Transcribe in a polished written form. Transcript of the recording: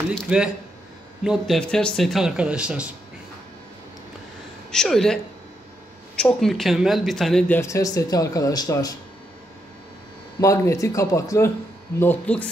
Ve not defter seti arkadaşlar. Şöyle çok mükemmel bir tane defter seti arkadaşlar. Magneti kapaklı notluk.